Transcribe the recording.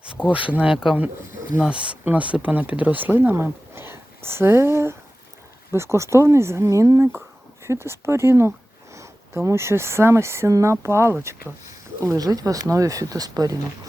Скошена, яка в нас насипана під рослинами, це безкоштовний замінник фітоспоріну, тому що саме сінна паличка лежить в основі фітоспоріну.